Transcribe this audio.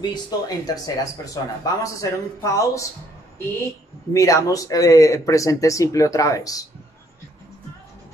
Visto en terceras personas. Vamos a hacer un pause y miramos presente simple otra vez.